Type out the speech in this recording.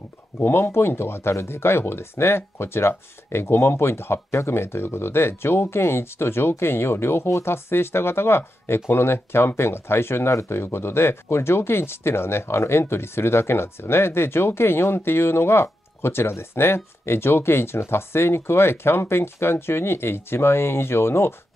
5万ポイントが当たるでかい方ですね。こちら、5万ポイント800名ということで、条件1と条件4両方達成した方が、このね、キャンペーンが対象になるということで、これ条件1っていうのはね、エントリーするだけなんですよね。で、条件4っていうのが、こちらですね。条件1の達成に加え、キャンペーン期間中に1万円以上の